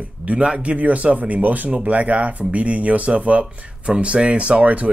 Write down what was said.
Do not give yourself an emotional black eye from beating yourself up, from saying sorry to